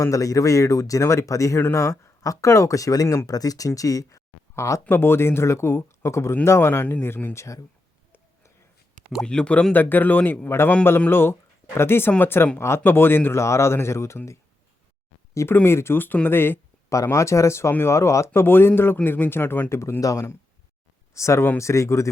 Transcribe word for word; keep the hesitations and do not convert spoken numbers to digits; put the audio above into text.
వందల ఇరవై ఏడు జనవరి పదిహేడున అక్కడ ఒక శివలింగం ప్రతిష్ఠించి ఆత్మబోధేంద్రులకు ఒక బృందావనాన్ని నిర్మించారు. విల్లుపురం దగ్గరలోని వడవంబలంలో ప్రతి సంవత్సరం ఆత్మబోధేంద్రుల ఆరాధన జరుగుతుంది. ఇప్పుడు మీరు చూస్తున్నదే పరమాచార్య స్వామి వారు ఆత్మబోధేంద్రులకు నిర్మించినటువంటి బృందావనం. సర్వం శ్రీ గురు.